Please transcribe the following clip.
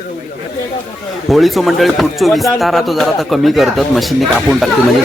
होळीचो मंडळी पुढचो विस्तार तो जरा आता कमी करतात, मशीनने कापून टाकते म्हणजे.